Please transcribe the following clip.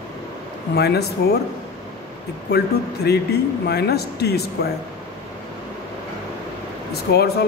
Minus 4 equal to 3t minus t square. इसको और solve.